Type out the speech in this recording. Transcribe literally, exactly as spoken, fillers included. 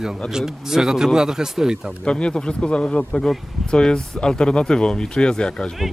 Słuchaj, Znaczy, wiesz co, ta trybuna trochę stoi tam, nie? Pewnie to wszystko zależy od tego, co jest alternatywą i czy jest jakaś w ogóle.